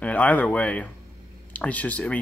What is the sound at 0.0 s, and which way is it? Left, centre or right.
Speech, centre.